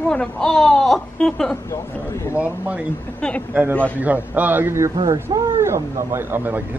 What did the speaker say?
Want them all. That's a lot of money. And then like you go, oh, give me your purse. Sorry. I'm like.